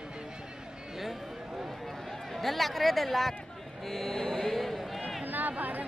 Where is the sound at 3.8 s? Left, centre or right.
Centre.